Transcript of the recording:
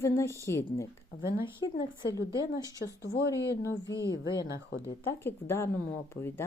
Винахідник. Винахідник – це людина, що створює нові винаходи, так як в даному оповіданні.